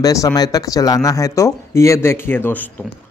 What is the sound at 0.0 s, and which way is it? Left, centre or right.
Speech, left.